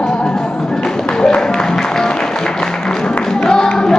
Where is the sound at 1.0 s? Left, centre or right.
Left.